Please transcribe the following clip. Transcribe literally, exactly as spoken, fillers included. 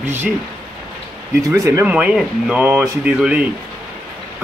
Obligé de trouver ces mêmes moyens. Non, je suis désolé.